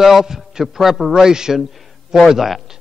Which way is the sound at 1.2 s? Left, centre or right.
Centre.